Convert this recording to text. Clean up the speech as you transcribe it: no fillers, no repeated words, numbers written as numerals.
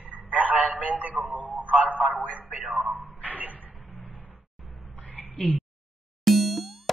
Es realmente como un Far Far West, pero en este. Y.